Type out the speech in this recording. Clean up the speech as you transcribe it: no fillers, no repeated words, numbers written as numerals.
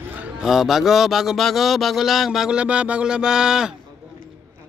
Oh, bago, bago, bago, bago lang, bago laba, bago laba.